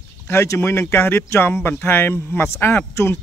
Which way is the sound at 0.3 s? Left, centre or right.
Left.